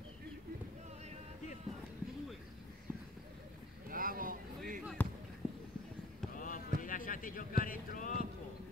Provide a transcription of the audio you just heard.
Bravo, sì. Troppo, li lasciate giocare troppo.